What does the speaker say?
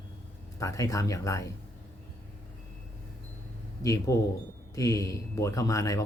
ตรัสให้ทำอย่างไร ยิ่งผู้ที่บวชเข้ามาใน